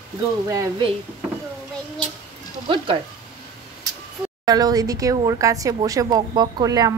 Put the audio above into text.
Go away. Good girl. চলো, এদিকে ওর কাছে বসে বক বক করলে।